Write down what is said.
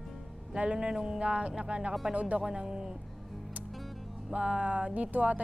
Lalo na nung nakapanood ako ng dito ata.